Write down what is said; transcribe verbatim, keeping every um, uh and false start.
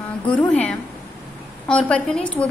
गुरु हैं और परक्यूनिस्ट वो।